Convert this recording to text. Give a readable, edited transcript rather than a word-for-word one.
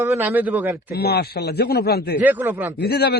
নামিয়ে দেবো গাড়ি থেকে। মাশাআল্লাহ, যে কোনো প্রান্তে, যে কোনো প্রান্তে নিজে যাবেন।